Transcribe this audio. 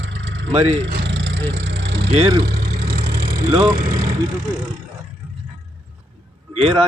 మరి గేరులో గేర్.